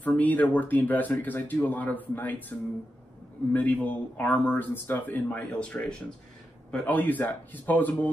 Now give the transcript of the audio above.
For me, they're worth the investment because I do a lot of knights and medieval armors and stuff in my illustrations. But I'll use that. He's poseable.